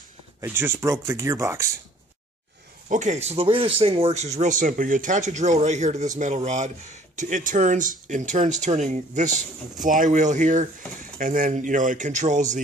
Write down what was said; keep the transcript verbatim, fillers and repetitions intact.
I just broke the gearbox. Okay, so the way this thing works is real simple. You attach a drill right here to this metal rod. It turns and turns turning this flywheel here, and then, you know, it controls the